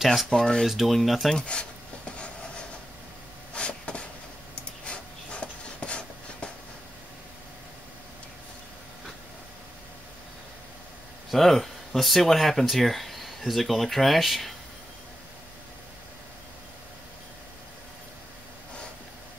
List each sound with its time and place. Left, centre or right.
0.0 s speech: centre
0.3 s speech: centre
0.7 s speech: centre
1.4 s a sound: left
3.5 s vehicle: left
4.8 s a sound: left
11.2 s speech: centre